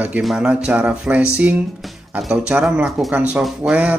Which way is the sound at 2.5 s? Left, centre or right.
Centre.